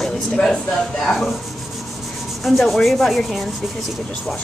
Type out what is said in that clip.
Really sticky. Messed up now. And don't worry about your hands because you can just wash.